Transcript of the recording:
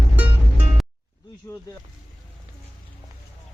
200।